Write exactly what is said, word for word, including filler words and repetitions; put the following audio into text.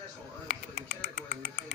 Unemployed mechanical hasn't been paid.